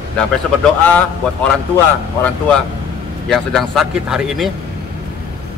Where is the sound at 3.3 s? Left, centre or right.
Centre.